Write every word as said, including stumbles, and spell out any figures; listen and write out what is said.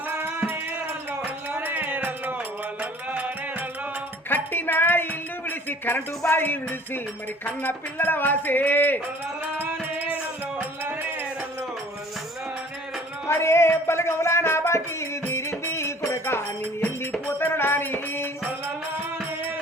కట్టిన ఇల్లు విడిసి, కరెంటు బాయి విడిసి, మరి కన్న పిల్లల వాసే. అరే బలగౌలా నా బాకీ తీరింది కొడక, నేను వెళ్ళిపోతాను నాని.